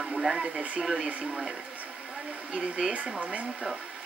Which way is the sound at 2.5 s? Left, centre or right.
Centre.